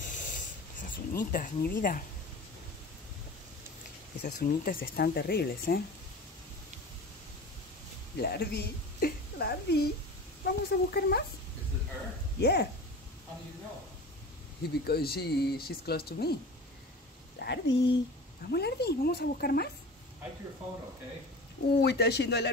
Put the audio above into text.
Esas uñitas, mi vida. Esas uñitas están terribles, ¿eh? Lardi, Lardi, ¿vamos a buscar más? Is it her? Yeah. How do you know? Because she's close to me. Lardi, vamos, Lardi, vamos a buscar más. Hide your phone, okay? Uy, está yendo a la